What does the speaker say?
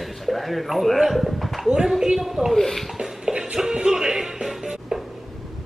I didn't know that. 俺も聞いたことある。ちょっと待て。